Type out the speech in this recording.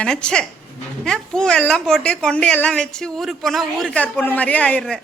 நினச்சேன் பூவெல்லாம் போட்டு கொண்டையெல்லாம் வச்சு ஊருக்கு போனால் ஊருக்கார் பொண்ணு மாதிரியே ஆயிடுறேன்.